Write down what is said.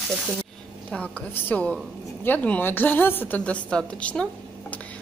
Так, все. Я думаю, для нас это достаточно.